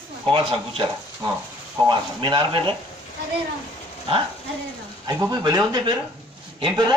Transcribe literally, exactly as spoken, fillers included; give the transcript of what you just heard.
కుమారస్వామి. కూర్చోరా. కుమారస్వామి. మీ నాన్న పేరు? హరే రామ్. అయ్య బాబోయ్, భలే ఉంది పేరు. ఏం పేరు?